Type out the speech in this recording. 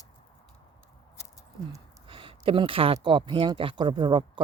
แต่มันขากรอบแฮงจ้ะ กรอบๆ